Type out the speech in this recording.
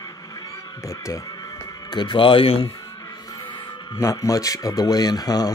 But good volume. Not much of the way in hum.